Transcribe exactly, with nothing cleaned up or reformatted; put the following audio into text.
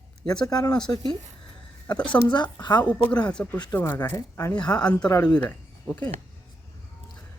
याचं कारण असं की आता समजा हा उपग्रहाचा पृष्ठभाग आहे आणि हा अंतराळवीर आहे, ओके.